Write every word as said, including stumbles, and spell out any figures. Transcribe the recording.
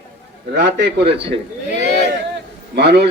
রাতে করেছে। মানুষ।